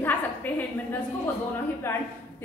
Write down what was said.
सकते हैं इन मिनरल्स को, वो दोनों ही प्लांट।